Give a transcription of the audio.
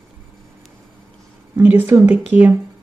Рисуем такие.